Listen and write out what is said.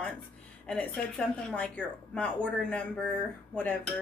And it said something like my order number, whatever.